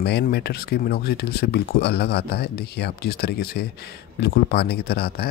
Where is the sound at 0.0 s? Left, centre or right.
Left.